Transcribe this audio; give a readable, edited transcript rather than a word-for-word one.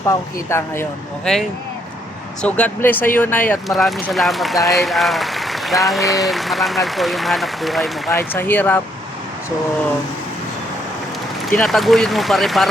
Pa akong kita ngayon, okay? So God bless sa iyo, Nay, at maraming salamat dahil marangal po yung hanap buhay mo kahit sa hirap. So tinataguyod mo pa rin para